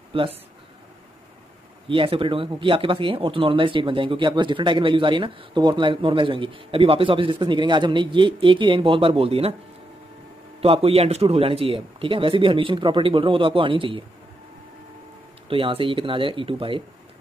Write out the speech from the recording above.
Plus ये ऐसे operate होंगे क्योंकि आपके पास ये ऑर्थोनॉर्मलाइज स्टेट बन जाएंगे, क्योंकि आपके पास different eigen values आ रही है ना, तो वो ऑर्थोनॉर्मलाइज होंगी। अभी वापस वापस डिस्कस नहीं करेंगे, आज हमने ये एक ही लाइन बहुत बार बोल दी है ना, तो आपको ये अंडरस्टूड हो जानी चाहिए अब, ठीक है। वैसे भी हर्मिशन की प्रॉपर्टी बोल रहा हूँ, वो तो आपको आनी चाहिए। तो यहाँ से ये कितना आ जाएगा, E2 by।